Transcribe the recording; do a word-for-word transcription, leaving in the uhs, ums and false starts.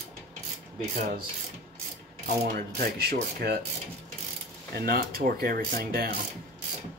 because I wanted to take a shortcut and not torque everything down.